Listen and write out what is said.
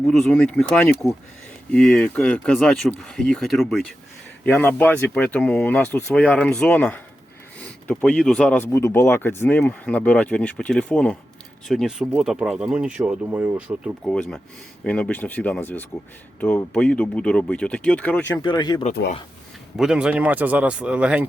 Буду дзвонити механіку і казати, щоб їхати робити. Я на базі, поэтому у нас тут своя ремзона. То поїду, зараз буду балакати з ним, набирати, верніше, по телефону. Сьогодні субота, правда, ну нічого, думаю, що трубку візьме. Він обычно завжди на зв'язку. То поїду, буду робити. Отакі от, коротше, пироги, братва. Будемо займатися зараз легенько.